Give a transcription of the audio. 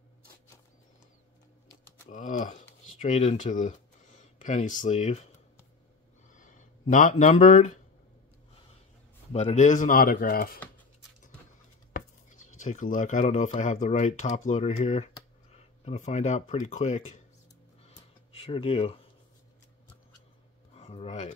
Straight into the penny sleeve. Not numbered, but it is an autograph. Take a look. I don't know if I have the right top loader here. I'm going to find out pretty quick. Sure do. All right.